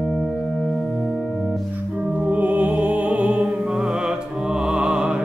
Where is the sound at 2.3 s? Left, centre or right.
Right.